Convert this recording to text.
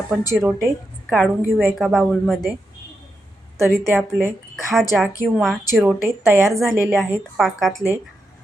आपण चिरोटे काढून घेऊया एका बाउलमध्ये. तरी ते आपले खाजा किंवा चिरोटे तयार झालेले आहेत पाकातले.